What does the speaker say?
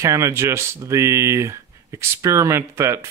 Kind of just the experiment that